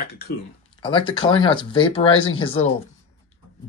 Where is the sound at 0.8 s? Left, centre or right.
Centre.